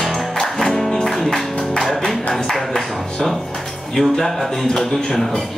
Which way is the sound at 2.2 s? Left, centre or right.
Centre.